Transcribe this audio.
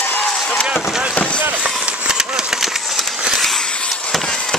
Come get him, Fred. Come get him.